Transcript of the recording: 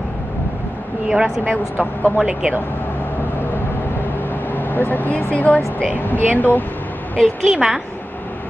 Y ahora sí me gustó cómo le quedó. Pues aquí sigo viendo el clima.